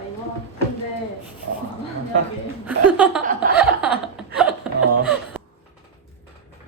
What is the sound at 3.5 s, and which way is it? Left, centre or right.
Chuckle, centre.